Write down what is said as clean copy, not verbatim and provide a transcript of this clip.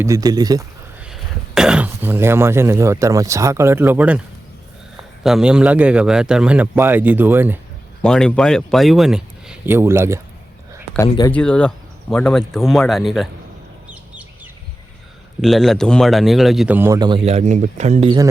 દીધેલી છે. એટલે એમાં છે ને જો અત્યારમાં ઝાકળ એટલો પડે ને તો આમ એમ લાગે કે ભાઈ અત્યારમાં એને પાઈ દીધું હોય ને, પાણી પાયું હોય ને એવું લાગે. કારણ કે હજી તો જો મોઢામાં ધુમાડા નીકળે, એટલે ધુમાડા નીકળે હજી તો મોઢામાંથી. આજની ઠંડી છે ને.